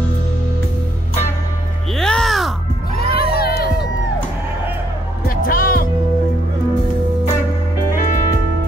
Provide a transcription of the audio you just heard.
Yeah! Yeah, Tom!